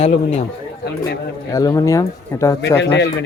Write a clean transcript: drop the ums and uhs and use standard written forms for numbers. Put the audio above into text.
Aluminium, aluminium. এটা হচ্ছে আপনার।